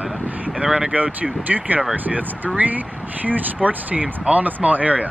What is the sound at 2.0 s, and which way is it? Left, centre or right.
Speech, right.